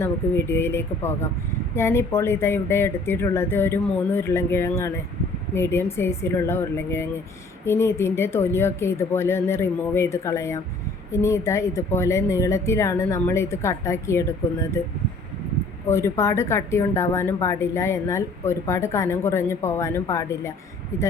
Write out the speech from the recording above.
നമുക്ക് വീഡിയോയിലേക്ക് പോകാം. ഞാനിപ്പോൾ ഇതാ ഇവിടെ എടുത്തിട്ടുള്ളത് ഒരു 3 ഉരുളൻകിഴങ്ങാണ്, മീഡിയം സൈസിലുള്ള ഉരുളൻകിഴങ്ങ്. ഇനി ഇതിന്റെ തൊലിയൊക്കെ ഇതുപോലെ ഒന്ന് റിമൂവ് ചെയ്ത് കളയാം. ഇനി ഇതാ ഇതുപോലെ നീളത്തിലാണ് നമ്മൾ ഇത് കട്ടാക്കിയെടുക്കുന്നത്. ഒരുപാട് കട്ടി ഉണ്ടാവാനും പാടില്ല, എന്നാൽ ഒരുപാട് കനം കുറഞ്ഞു പോവാനും പാടില്ല. ഇതാ.